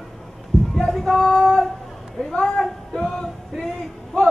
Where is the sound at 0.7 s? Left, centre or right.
Centre.